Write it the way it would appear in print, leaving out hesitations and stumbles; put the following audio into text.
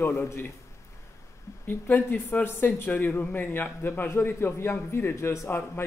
In 21st century Romania, the majority of young villagers are